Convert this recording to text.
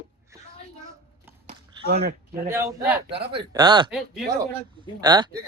હા હા.